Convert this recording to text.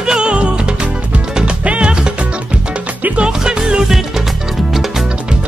Doo peex di ko xañ lu nekk.